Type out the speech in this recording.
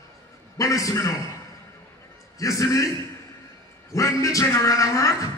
But listen me now. You see me? When the general I work,